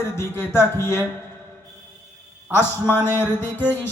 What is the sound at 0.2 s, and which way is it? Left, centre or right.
Speech, left.